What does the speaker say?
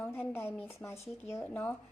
องท่านใดมีสมาชิกเยอะเนาะ